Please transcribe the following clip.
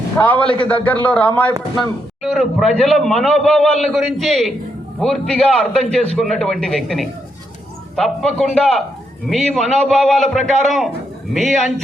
కావలికి దగ్గరలో రామాయపట్నం ప్రజల మనోభావాలను గురించి పూర్తిగా అర్థం చేసుకున్నటువంటి వ్యక్తిని. తప్పకుండా మీ మనోభావాల ప్రకారం మీ అంచనా.